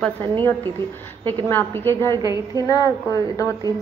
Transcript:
पसंद नहीं होती थी, लेकिन मैं आपी के घर गई थी ना कोई 2-3।